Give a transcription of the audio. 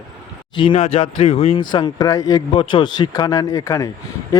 চীনা যাত্রী হুইংসাং প্রায় এক বছর শিক্ষা নেন এখানে।